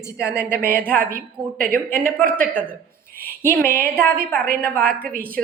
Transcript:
വെച്ചിട്ടാണ് എന്റെ മേധാവിയും കൂട്ടരും എന്നെ പുറത്തിട്ടത്. ഈ മേധാവി പറയുന്ന വാക്ക്.